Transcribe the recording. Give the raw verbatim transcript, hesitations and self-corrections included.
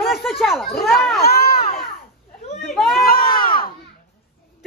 Давай сначала. Раз, два.